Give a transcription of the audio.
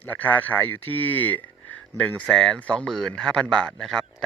ราคาขายอยู่ที่ 125,000 บาทนะครับ